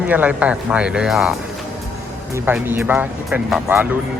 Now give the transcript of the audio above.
มีอะไรแปลกใหม่เลยอ่ะ มีใบนี้บ้างที่เป็นแบบว่ารุ่น